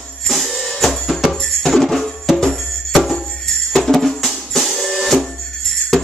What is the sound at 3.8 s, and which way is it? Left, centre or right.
Music, centre.